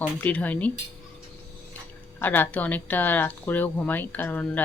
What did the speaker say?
Complete হয়নি। আর রাতে অনেকটা রাত করেও ঘুমাই, কারণ।